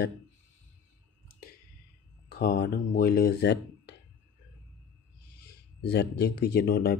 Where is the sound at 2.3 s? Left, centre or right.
Left.